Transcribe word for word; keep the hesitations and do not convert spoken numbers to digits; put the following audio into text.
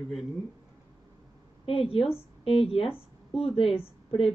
Ellos, ellas, udes, pre.